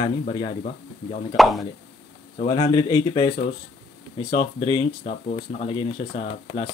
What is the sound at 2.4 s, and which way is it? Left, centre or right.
Speech, centre.